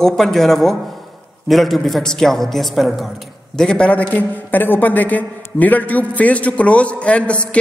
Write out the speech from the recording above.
Open जो है ना वो neural tube defects क्या होते हैं स्पाइनल कॉर्ड के। देखिए पहला देखें, पहले ओपन देखें, neural tube fails to close and the